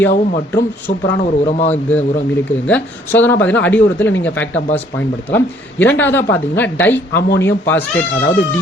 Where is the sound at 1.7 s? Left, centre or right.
Centre.